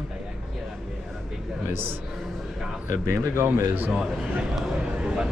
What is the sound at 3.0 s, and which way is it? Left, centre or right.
Speech, right.